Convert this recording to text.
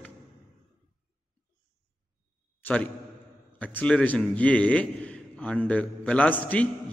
Sorry, acceleration A and velocity.